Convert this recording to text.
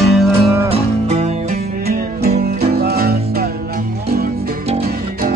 Yo sé lo que pasa, el amor siempre.